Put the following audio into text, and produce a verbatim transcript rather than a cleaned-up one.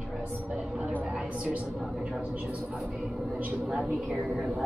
But otherwise, I seriously thought picture us and she was a puppy. And then she let me carry her, let